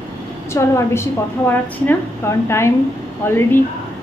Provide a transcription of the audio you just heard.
চলো আর বেশি কথা বাড়াচ্ছি না, কারণ টাইম অলরেডি।